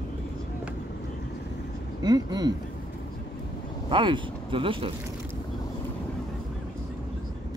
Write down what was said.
That is delicious.